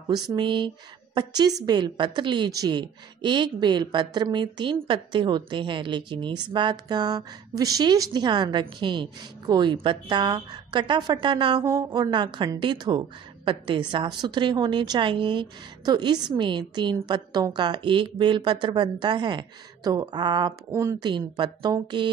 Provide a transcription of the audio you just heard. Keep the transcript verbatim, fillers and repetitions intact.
उसमें पच्चीस बेलपत्र लीजिए। एक बेलपत्र में तीन पत्ते होते हैं, लेकिन इस बात का विशेष ध्यान रखें कोई पत्ता कटा फटा ना हो और ना खंडित हो, पत्ते साफ सुथरे होने चाहिए। तो इसमें तीन पत्तों का एक बेलपत्र बनता है, तो आप उन तीन पत्तों के।